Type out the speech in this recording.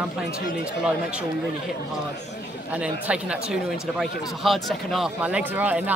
I'm playing two leagues below, make sure we really hit them hard. And then taking that 2-0 into the break, it was a hard second half. My legs are hurting now.